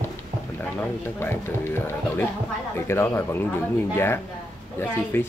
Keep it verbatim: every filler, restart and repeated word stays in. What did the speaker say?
Mình đã nói với các bạn từ đầu clip thì cái đó là vẫn giữ nguyên giá, giá chi phí.